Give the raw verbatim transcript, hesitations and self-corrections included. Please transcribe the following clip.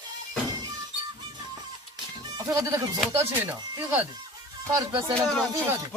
فين غادي داك البزغوط؟ اجي هنا، فين غادي؟ خارج بسلام، فين غادي؟